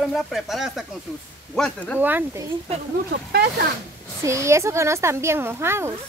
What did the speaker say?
Mira, preparada hasta con sus guantes, ¿verdad? Guantes. Sí, pero mucho pesa. Sí, eso que no están bien mojados.